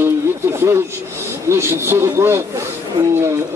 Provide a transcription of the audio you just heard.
Виктор Федорович, значит, все такое.